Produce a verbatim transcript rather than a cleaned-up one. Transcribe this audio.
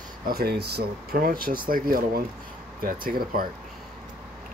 Okay, so pretty much just like the other one, gotta take it apart.